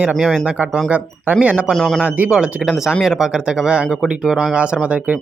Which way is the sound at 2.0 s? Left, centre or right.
Right.